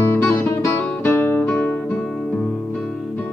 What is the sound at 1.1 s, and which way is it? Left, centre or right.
Music, left.